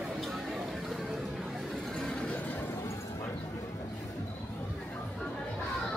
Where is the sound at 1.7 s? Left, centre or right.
Centre.